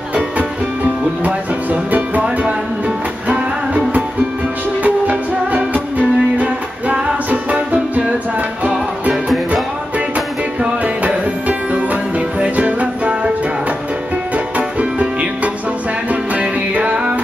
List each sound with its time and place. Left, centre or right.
1.2 s music: right
3.3 s music: right
14.3 s music: right